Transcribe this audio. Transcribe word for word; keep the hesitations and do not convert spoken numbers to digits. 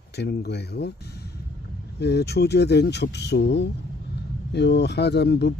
되는 거예요. 예, 조제된 접수, 요 하단부.